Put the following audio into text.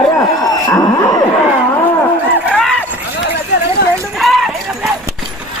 ఆహా!